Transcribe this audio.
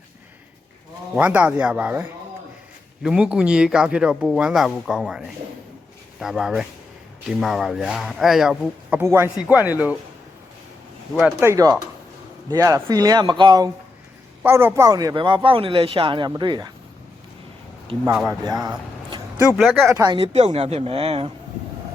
ဝမ်းသာစရာပါပဲ။လူမှုကူညီရေးကားဖြစ်တော့ပိုဝမ်းသာဖို့ကောင်းပါတယ်ဒါပါပဲ။ဒီမှာပါဗျာ။အဲရောက်အပူကွိုင်စီကွက်နေလို့သူကတိတ်တော့နေရတာ feeling ကမကောင်းပေါက်တော့ပေါက်နေတယ်ဘယ်မှာပေါက်နေလဲရှာနေမတွေ့တာ။ဒီမှာပါဗျာ။သူ black အထိုင်လေးပြုတ်နေတာဖြစ်မယ်။